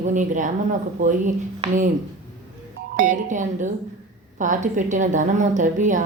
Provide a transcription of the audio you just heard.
నీ గ్రామమునకు పోయి నీ పెరటియందు పాతిపెట్టిన ధనము తవ్వి.